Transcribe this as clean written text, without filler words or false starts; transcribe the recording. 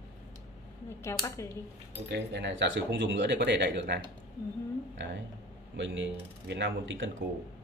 Này, kéo cắt cái đi. Ok, đây này, giả sử không dùng nữa thì có thể đẩy được này. Đấy, mình thì Việt Nam muốn tính cần cù.